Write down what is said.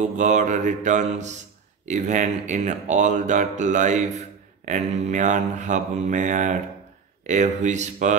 God returns, even in all that life and man have made. A whisper.